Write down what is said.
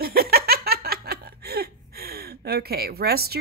Okay, rest your